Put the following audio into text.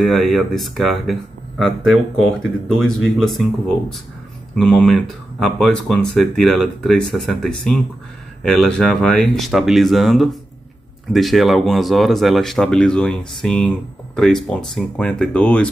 Aí a descarga até o corte de 2,5 volts. No momento, após quando você tira ela de 3,65, ela já vai estabilizando. Deixei ela algumas horas, ela estabilizou em 3,52.